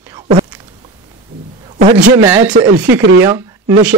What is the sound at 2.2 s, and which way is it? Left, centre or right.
Speech, centre.